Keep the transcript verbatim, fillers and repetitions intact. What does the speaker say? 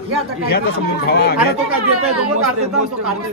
घ्या आता समजून भावा. अरे तो काय देतोय, तो काढतोय, तो काढतोय.